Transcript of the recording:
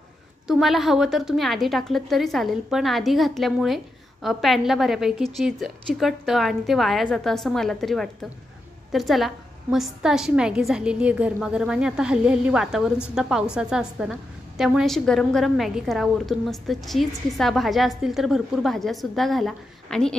तुम्हाला हवं तर तुम्ही आधी टाकलं तरी चालेल, पण आधी घातल्यामुळे पॅनला बऱ्यापैकी चीज चिकटतं आणि ते वाया जातं असं मला तरी वाटतं. तर चला, मस्त अशी मॅगी झालेली आहे गरमागरम. आणि आता हल्ली हल्ली वातावरणसुद्धा पावसाचं असतं ना, त्यामुळे अशी गरम गरम मॅगी करा, वरतून मस्त चीज किसा, भाज्या असतील तर भरपूर भाज्यासुद्धा घाला आणि.